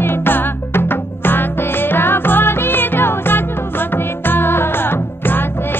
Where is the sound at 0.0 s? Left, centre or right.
Left.